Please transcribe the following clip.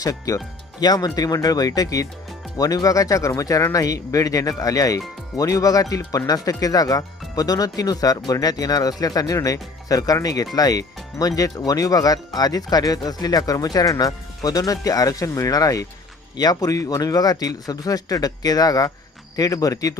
शक्य. या मंत्रिमंडळ बैठकीत वन विभागाच्या कर्मचाऱ्यांनाही भेट देण्यात आली आहे. वन विभागातील 50% जागा पदोन्नतीनुसार भरण्यात येणार असल्याचा निर्णय सरकारने घेतला आहे. म्हणजेच वन विभागात आधीच कार्यरत असलेल्या कर्मचाऱ्यांना पदोन्नती आरक्षण मिळणार आहे. यापूर्वी वन विभागातील 67% जागा थेट भरतीतून.